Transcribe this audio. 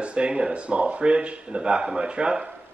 This thing and a small fridge in the back of my truck.